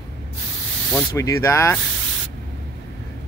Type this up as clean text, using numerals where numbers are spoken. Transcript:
Once we do that,